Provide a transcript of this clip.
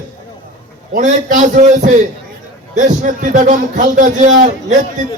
অনেক কাজ রয়েছে। দেশনেত্রী বেগম খালেদা জিয়ার নেতৃত্বে।